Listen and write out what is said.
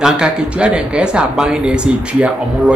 Na nka akatua deɛ, nka ɛsɛ aban na ɛsɛ etua ɔmo.